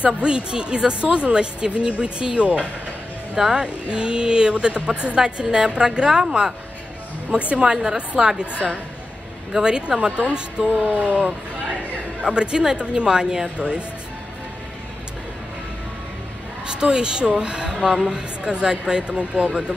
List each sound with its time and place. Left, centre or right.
0.0 s speech: right
3.3 s a woman's voice: centre
7.2 s a woman's voice: right
7.7 s a woman's voice: centre
9.5 s speech: centre
10.1 s a woman's voice: right
10.6 s music: right
12.2 s speech: right
16.6 s speech: right
19.3 s a woman's voice: right